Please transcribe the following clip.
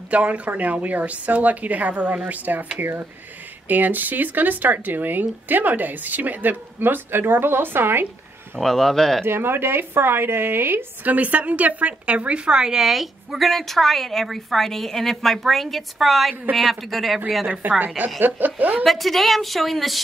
Dawn Carnell. We are so lucky to have her on our staff here. And she's going to start doing demo days. She made the most adorable little sign. Oh, I love it. Demo Day Fridays. It's going to be something different every Friday. We're going to try it every Friday. And if my brain gets fried, we may have to go to every other Friday. But today I'm showing the